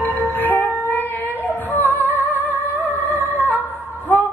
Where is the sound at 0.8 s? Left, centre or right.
Left.